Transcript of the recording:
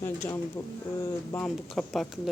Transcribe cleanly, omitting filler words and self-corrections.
Cam bambu kapaklı.